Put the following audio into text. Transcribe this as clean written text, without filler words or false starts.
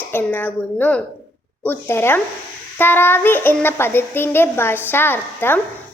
എന്നാകുന്നു. ഉത്തരം: തറാവി എന്ന പദത്തിന്റെ ഭാഷാർത്ഥം.